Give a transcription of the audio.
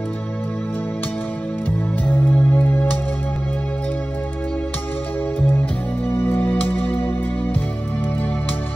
(no speech)